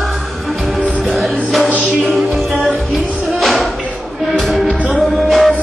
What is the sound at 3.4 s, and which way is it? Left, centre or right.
Music, centre.